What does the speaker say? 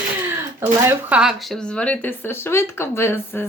Лайфхак, щоб зварити все швидко, без